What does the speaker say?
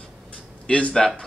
Is that